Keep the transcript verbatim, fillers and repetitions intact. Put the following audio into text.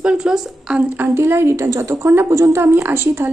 Close until I return, যতক্ষণ না পর্যন্ত আমি আসি তাহলে।